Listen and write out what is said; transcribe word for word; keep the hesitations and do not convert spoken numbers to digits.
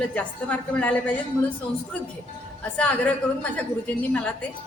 जास्त मार्क मिळाले पाहिजेत म्हणून संस्कृत घे, असा आग्रह करून माझ्या गुरुजींनी मला ते.